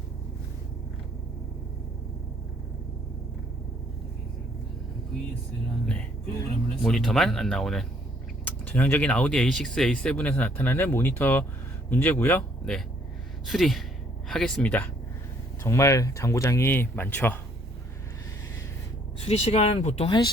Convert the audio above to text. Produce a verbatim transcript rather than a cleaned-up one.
브이에스라는 네. 프로그램을 했었는데 모니터만 안 나오는 전형적인 아우디 에이식스, 에이세븐에서 나타나는 모니터 문제고요. 네, 수리하겠습니다. 정말 잔고장이 많죠. 수리 시간 보통 한